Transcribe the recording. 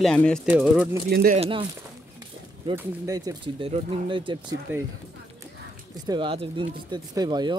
हामी यस्तै हो, रोड निक्लिँदै होइन, रोड निक्लिँदै चेप छिर्दै, रोड निक्लिँदै चेप छिर्दै, त्यस्तै हो आजको दिन, त्यस्तै त्यस्तै भयो।